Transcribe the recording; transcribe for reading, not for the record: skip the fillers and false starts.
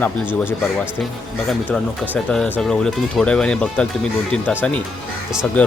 आपल्या जीवाची पर्वा असते. बघा मित्रांनो, कसं आता सगळं होलं. तुम्ही थोड्या वेळाने बघताल, तुम्ही 2-3 तासांनी तर सगळं.